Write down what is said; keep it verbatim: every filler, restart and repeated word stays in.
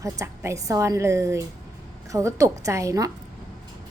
เขาจับไปซ่อนเลย เขาก็ตกใจเนาะ